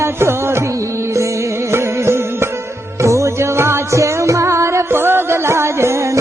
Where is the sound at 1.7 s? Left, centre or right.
Right.